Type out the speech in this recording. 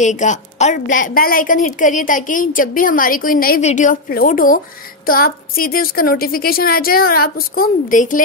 और bell icon hit करिए ताकि जब भी हमारी कोई नई वीडियो अपलोड हो तो आप सीधे उसका नोटिफिकेशन आ जाए और आप उसको देख लें।